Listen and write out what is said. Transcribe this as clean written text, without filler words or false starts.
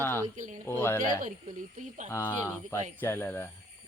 ഓ, അതല്ലേ. പറിക്കൂലേ. ഇപ്പൊ ഈ പച്ചയല്ലേ ഇത്. പച്ചല്ലേ?